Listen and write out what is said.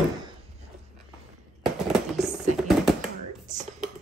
The second part.